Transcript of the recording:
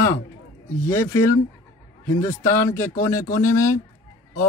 हाँ, ये फिल्म हिंदुस्तान के कोने कोने में।